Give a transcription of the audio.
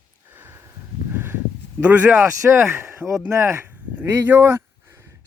Друзі, ще одне відео.